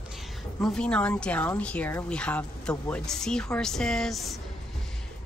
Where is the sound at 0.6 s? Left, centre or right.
Centre.